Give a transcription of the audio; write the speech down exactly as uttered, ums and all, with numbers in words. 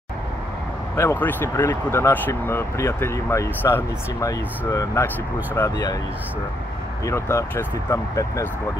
Pa evo, koristim priliku da našim prijateljima i saradnicima iz Naxi Plus radija iz Pirota čestitam petnaest godina.